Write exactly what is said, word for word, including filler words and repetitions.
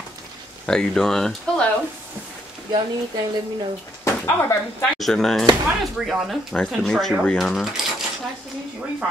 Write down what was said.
How you doing? Hello. Y'all need anything, let me know. All right, baby. Thank What's your name? My name is Brianna. Nice to meet you, Brianna. Nice to meet you. Where you from?